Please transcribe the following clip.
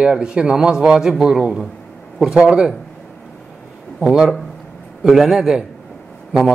Deyərdi ki, namaz vacib buyuruldu. Qurtardı. Onlar ölənə dək namazı.